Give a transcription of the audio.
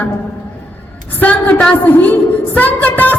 संकटासही संकटास.